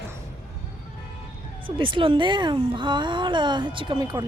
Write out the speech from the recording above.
So ಬಿಸಿಲೊಂದೇ ಭಾಳ ಹೆಚ್ಚು ಕಮ್ಮಿ.